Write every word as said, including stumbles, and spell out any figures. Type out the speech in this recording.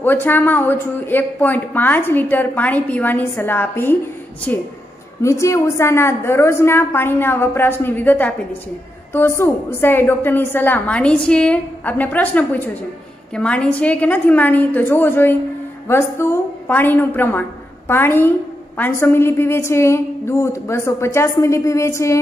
ઓછામાં ઓછું એક પોઈન્ટ પાંચ લીટર પાણી પીવાની સલાહ આપી છે. નીચે ઉષાના દરરોજના પાણીના વપરાશની વિગત આપેલી છે. તો શું ઉષાએ ડૉક્ટરની સલાહ માની છે? આપને પ્રશ્ન પૂછ્યો છે કે માની છે કે નથી માની? તો જોવો જોઈએ. વસ્તુ પાણીનું પ્રમાણ, પાણી પાંચસો મિલી પીવે છે, દૂધ બસો પચાસ મિલી પીવે છે.